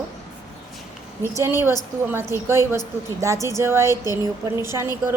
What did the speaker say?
નીચેની વસ્તુઓમાંથી કઈ વસ્તુથી દાઝી જવાય તેની ઉપર નિશાની કરો.